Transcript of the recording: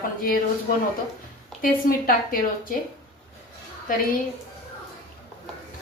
आपण जे रोज बनवतो तेच मीठ टाकते रोजचे. तरी.